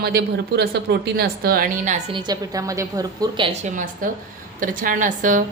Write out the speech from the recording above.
मध्ये भरपूर असं प्रोटीन असतं आणि नाचणीच्या पिठामध्ये भरपूर कॅल्शियम असतं. तर छान असं.